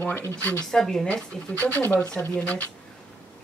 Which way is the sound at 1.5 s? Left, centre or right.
Left.